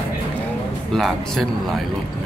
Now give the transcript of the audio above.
หลากเส้นหลายรส